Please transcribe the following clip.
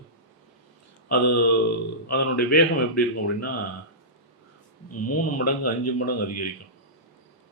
அதனுடைய வேகம் எப்படி இருக்கும் அப்படின்னா 3 மடங்கு 5 மடங்கு அதிகரிக்கும்.